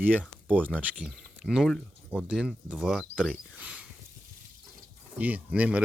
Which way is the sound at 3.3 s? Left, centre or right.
Right.